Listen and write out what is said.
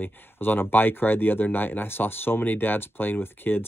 I was on a bike ride the other night and I saw so many dads playing with kids.